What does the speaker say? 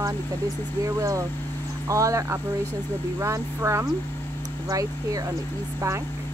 Because this is where all our operations will be run from, right here on the East Bank.